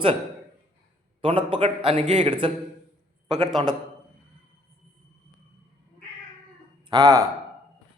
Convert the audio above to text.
चल, तोंडात पकड आणि घे इकडे. चल, पकड तोंडात. हा.